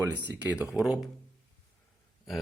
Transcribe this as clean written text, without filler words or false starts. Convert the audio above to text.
Стійкий до хвороб.